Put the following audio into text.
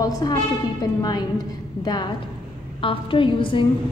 Also have to keep in mind that after using